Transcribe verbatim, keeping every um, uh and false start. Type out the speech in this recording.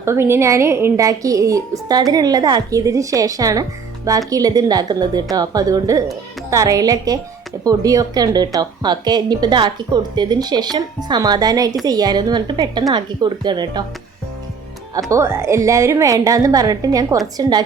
അപ്പോൾ പിന്നെ ഞാൻ ഉണ്ടാക്കി, ഈ ഉസ്താദിനുള്ളതാക്കിയതിന് ശേഷമാണ് ബാക്കിയുള്ളത് ഉണ്ടാക്കുന്നത് കേട്ടോ. അപ്പോൾ അതുകൊണ്ട് തറയിലൊക്കെ പൊടിയൊക്കെ ഉണ്ട് കേട്ടോ. ഒക്കെ ഇനിയിപ്പോൾ ഇതാക്കി കൊടുത്തതിന് ശേഷം സമാധാനമായിട്ട് ചെയ്യാനെന്ന് പറഞ്ഞിട്ട് പെട്ടെന്ന് ആക്കി കൊടുക്കുകയാണ് കേട്ടോ. അപ്പോൾ എല്ലാവരും വേണ്ടാന്ന് പറഞ്ഞിട്ട് ഞാൻ കുറച്ചുണ്ടാക്കി.